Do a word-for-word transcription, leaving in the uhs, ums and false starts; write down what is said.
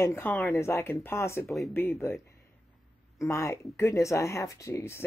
Carn as I can possibly be, but my goodness, I have to